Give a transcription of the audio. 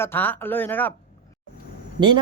ระทะเลยนะครับ นี่นะ